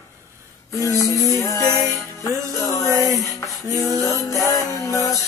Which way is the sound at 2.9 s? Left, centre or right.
Right.